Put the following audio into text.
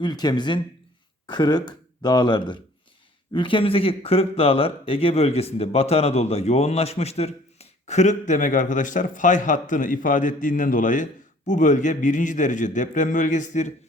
Ülkemizin kırık dağlarıdır. Ülkemizdeki kırık dağlar Ege bölgesinde, Batı Anadolu'da yoğunlaşmıştır. Kırık demek arkadaşlar fay hattını ifade ettiğinden dolayı bu bölge birinci derece deprem bölgesidir.